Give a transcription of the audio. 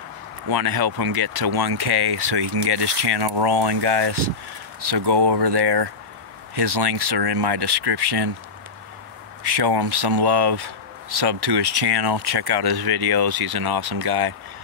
Want to help him get to 1K so he can get his channel rolling, guys. So go over there. His links are in my description. Show him some love. Sub to his channel. Check out his videos. He's an awesome guy.